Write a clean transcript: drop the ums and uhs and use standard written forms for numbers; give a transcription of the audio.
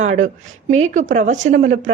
మీకు ప్రవచనములు.